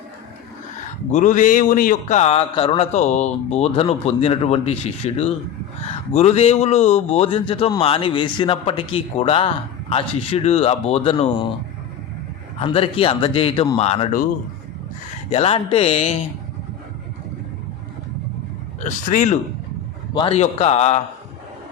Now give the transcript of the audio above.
గురుదేవుని యొక్క కరుణతో బోధను పొందినటువంటి శిష్యుడు గురుదేవులు బోధించటం మానివేసినప్పటికీ కూడా ఆ శిష్యుడు ఆ బోధను అందరికీ అందజేయటం మానడు. ఎలా అంటే స్త్రీలు వారి యొక్క